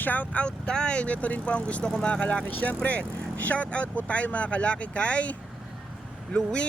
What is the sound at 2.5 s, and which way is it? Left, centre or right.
Speech, left.